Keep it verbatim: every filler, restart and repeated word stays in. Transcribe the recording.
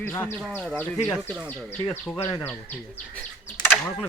ঠিক আছে, ঠিক আছে, খোকার আমি দাঁড়াবো, ঠিক আছে। আমার কোনো।